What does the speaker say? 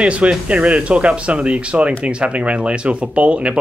Yes, we're getting ready to talk up some of the exciting things happening around Lancefield for Ball Netball.